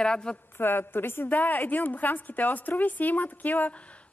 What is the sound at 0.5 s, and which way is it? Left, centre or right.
Speech, left.